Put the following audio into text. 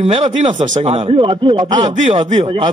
Μέρα, τι είναι αυτό, σαγιονάρα; Αντίο, αντίο, αντίο. Αντίο, αντίο.